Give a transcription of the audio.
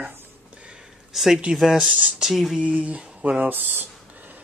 Safety vest, TV, what else?